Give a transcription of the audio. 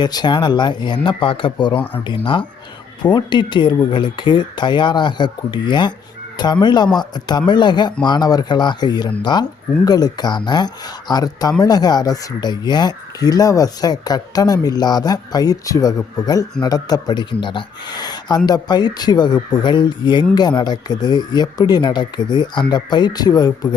சேனலில் என்ன பார்க்க போகிறோம் அப்படின்னா, போட்டித் தேர்வுகளுக்கு தயாராகக்கூடிய தமிழக மாணவர்களாக இருந்தால் உங்களுக்கான தமிழக அரசுடைய இலவச கட்டணமில்லாத பயிற்சி வகுப்புகள் நடத்தப்படுகின்றன. அந்த பயிற்சி வகுப்புகள் எங்கே நடக்குது, எப்படி நடக்குது, அந்த பயிற்சி வகுப்புகள்.